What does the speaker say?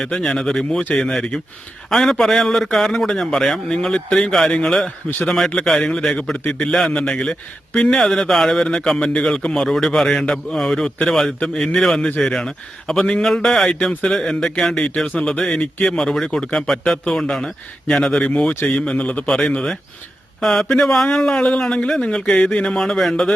ഞാനത് റിമൂവ് ചെയ്യുന്നതായിരിക്കും. അങ്ങനെ പറയാനുള്ളൊരു കാരണം കൂടെ ഞാൻ പറയാം. നിങ്ങൾ ഇത്രയും കാര്യങ്ങൾ വിശദമായിട്ടുള്ള കാര്യങ്ങൾ രേഖപ്പെടുത്തിയിട്ടില്ല എന്നുണ്ടെങ്കിൽ പിന്നെ അതിന് താഴെ വരുന്ന കമന്റുകൾക്ക് മറുപടി പറയേണ്ട ഒരു ഉത്തരവാദിത്വം എന്നിൽ വന്നു ചേരുകയാണ്. അപ്പൊ നിങ്ങളുടെ ഐറ്റംസിൽ എന്തൊക്കെയാണ് ഡീറ്റെയിൽസ് എന്നുള്ളത് എനിക്ക് മറുപടി കൊടുക്കാൻ പറ്റാത്തതുകൊണ്ടാണ് ഞാനത് റിമൂവ് ചെയ്യും എന്നുള്ളത് പറയുന്നത്. പിന്നെ വാങ്ങാനുള്ള ആളുകളാണെങ്കിൽ നിങ്ങൾക്ക് ഏത് ഇനമാണ് വേണ്ടത്.